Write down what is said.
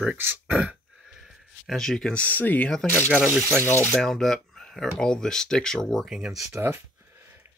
As you can see, I think I've got everything all bound up, or all the sticks are working and stuff.